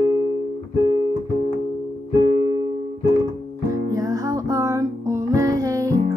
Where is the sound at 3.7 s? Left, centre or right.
Centre.